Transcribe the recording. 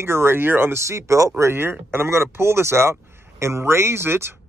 Finger right here on the seat belt right here, and I'm going to pull this out and raise it.